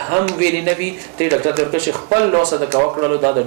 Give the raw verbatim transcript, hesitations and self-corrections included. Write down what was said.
هم ویلي نه وي، ته ډاکټر ته ورکړه چې خپل لاسه د کوه کړلو دا د.